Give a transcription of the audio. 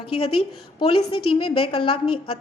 રાખી હતી. પોલીસની ટીમે 2 કલાકની.